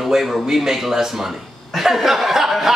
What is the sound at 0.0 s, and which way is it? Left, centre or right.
A man's voice, centre.